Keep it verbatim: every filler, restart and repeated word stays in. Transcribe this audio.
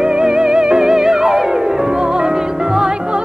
Love is like a